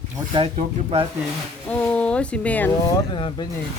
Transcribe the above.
หัวใจตกอยู่ปลายตีน โอ้ยสิแม่น โอ้เป็นนี่